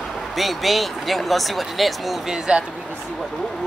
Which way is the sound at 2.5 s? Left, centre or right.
Right.